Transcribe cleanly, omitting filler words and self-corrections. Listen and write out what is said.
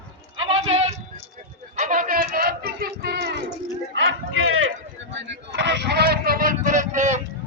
আমাদের রাজনীতির গুরু আজকে সবাই প্রমাণ করেছে।